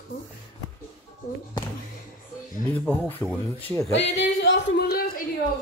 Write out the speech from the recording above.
Niet op mijn hoofd, jongen, dat is zeer gek. Oh, je deze achter mijn rug, idioot.